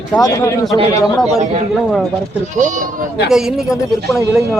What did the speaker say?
காது குட்டின்னு சொல்ற ஜமுனாபாரி குட்டிகளும் வரத்திருக்கு. ஓகே, இன்னைக்கு வந்து விற்பனை விலை.